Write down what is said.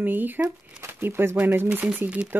Mi hija. Y pues bueno, es muy sencillito.